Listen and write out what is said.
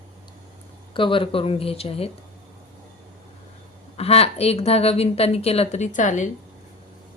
Cover करून घ्यायचे आहेत. हा एक धागा विणताना केला तरी चालेल.